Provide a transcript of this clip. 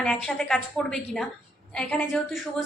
একসাথে কাজ করবে কিনা। এখানে যেহেতু শুভ।